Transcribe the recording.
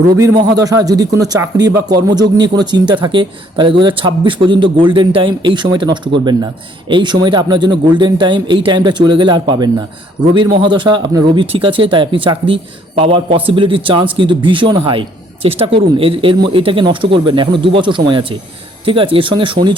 রবির মহাদশা, যদি কোনো চাকরি বা কর্মযোগ নিয়ে কোনো চিন্তা থাকে তাহলে 2026 পর্যন্ত গোল্ডেন টাইম, এই সময়টা নষ্ট করবেন না। এই সময়টা আপনার জন্য গোল্ডেন টাইম, এই টাইমটা চলে গেলে আর পাবেন না। রবির মহাদশা, আপনার রবি ঠিক আছে, তাই আপনি চাকরি পাওয়ার পসিবিলিটির চান্স কিন্তু ভীষণ হাই। চেষ্টা করুন, এটাকে নষ্ট করবেন না, এখনও 2 বছর সময় আছে, ঠিক আছে। এর সঙ্গে শনি।